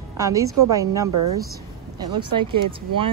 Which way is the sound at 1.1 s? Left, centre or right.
Right.